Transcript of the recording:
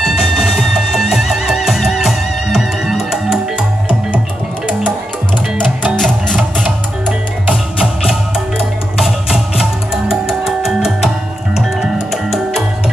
(no speech)